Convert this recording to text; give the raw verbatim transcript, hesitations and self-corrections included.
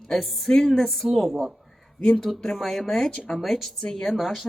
Сильне слово. Він тут тримає меч, а меч – це є наше.